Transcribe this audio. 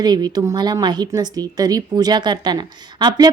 देवी तुम्हाला माहीत नसली तरी पूजा करताना आपल्या.